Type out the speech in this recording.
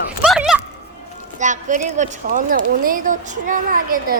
몰라! 자, 그리고 저는 오늘도 출연하게 된.